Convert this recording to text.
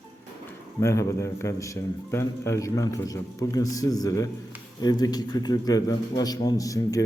Merhaba değerli kardeşlerim. Ben Ercüment Hoca. Bugün sizlere evdeki kötülüklerden ulaşmanız için